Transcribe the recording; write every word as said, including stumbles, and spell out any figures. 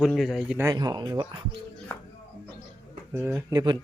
บุญอยู่ไสอยู่ในห้องนี่บ่ เออนี่เพิ่น